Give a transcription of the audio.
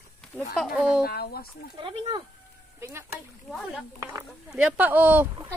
Ano pa oh. Lawas na. Grabe nga. Binga ay wala. Diya pa oh.